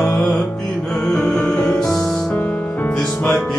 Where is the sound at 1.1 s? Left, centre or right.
Centre.